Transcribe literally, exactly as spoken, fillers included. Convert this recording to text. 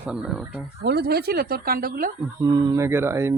না ওটা। হলুদ হয়েছিল তোর কাণ্ডগুলো? হুম, মেঘের এই।